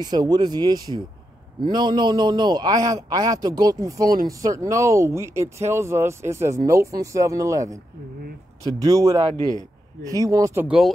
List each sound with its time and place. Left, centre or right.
0.0 s speech: centre